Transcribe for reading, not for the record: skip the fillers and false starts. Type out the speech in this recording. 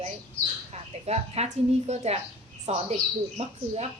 อยค่ะ แต่ก็ถ้าที่นี่ก็จะสอนเด็กปลูกมะเขือ